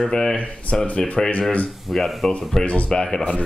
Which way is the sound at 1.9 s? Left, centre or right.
Centre.